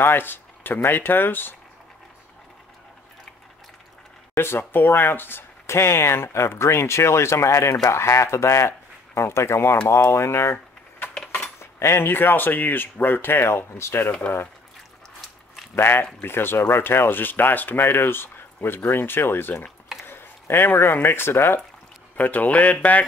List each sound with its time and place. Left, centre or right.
0.0 s speech: left
4.4 s speech: left
11.6 s speech: left
15.7 s speech: left
22.1 s speech: left